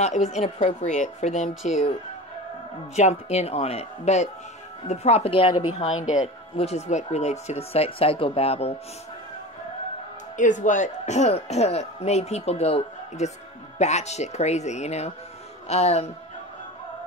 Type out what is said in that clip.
It was inappropriate for them to jump in on it. But the propaganda behind it, which is what relates to the psychobabble, is what made people go just batshit crazy, you know?